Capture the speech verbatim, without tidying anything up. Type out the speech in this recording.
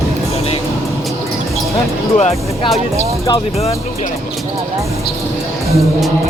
นั่นดูอ่ะสิบเก้ายี่สิบเก้าสิบแล้วนั้น